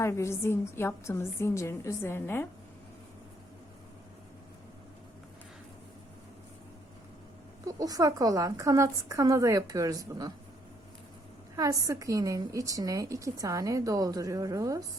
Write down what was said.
Her bir yaptığımız zincirin üzerine bu ufak olan kanada yapıyoruz bunu. Her sık iğnenin içine iki tane dolduruyoruz.